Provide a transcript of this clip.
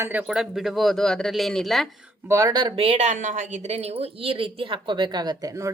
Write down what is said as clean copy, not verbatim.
ಅಂದರೆ ಕೂಡ ಬಿಡ್ಬೋದು, ಅದರಲ್ಲೇನಿಲ್ಲ. ಬಾರ್ಡರ್ ಬೇಡ ಅನ್ನೋ ಹಾಗಿದ್ರೆ ನೀವು ಈ ರೀತಿ ಹಾಕ್ಕೋಬೇಕಾಗತ್ತೆ ನೋಡಿ.